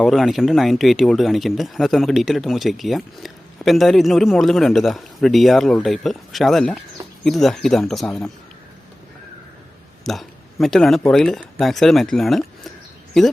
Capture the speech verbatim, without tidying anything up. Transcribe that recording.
Power കാണിക്കുന്നുണ്ട്, nine to eighty volt കാണിക്കുന്നുണ്ട്. അതൊക്കെ നമുക്ക് ഡീറ്റെയിൽ ആയിട്ട് നമുക്ക് ചെക്ക് ചെയ്യാം. അപ്പോൾ എന്തായാലും ഇതിനൊരു മോഡലും കൂടെ ഉണ്ട്, ഇതാ ഒരു ഡി ആറിലുള്ള ടൈപ്പ്. പക്ഷേ അതല്ല, ഇത് ദാ ഇതാണ് കേട്ടോ സാധനം. ഇതാ മെറ്റലാണ്, പുറകിൽ ബാക്ക് സൈഡ് മെറ്റലാണ് ഇത്.